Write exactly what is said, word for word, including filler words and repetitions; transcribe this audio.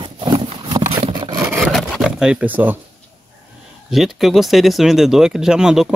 Aí, pessoal. Jeito que eu gostei desse vendedor é que ele já mandou.